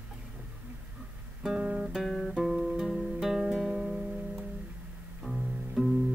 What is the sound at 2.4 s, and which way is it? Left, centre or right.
Music, centre.